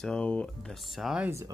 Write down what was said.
So the size